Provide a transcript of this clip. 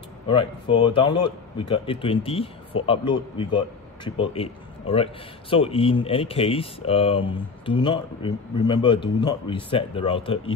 Alright, for download we got 820, for upload we got 888. Alright, so in any case, do not remember, do not reset the router.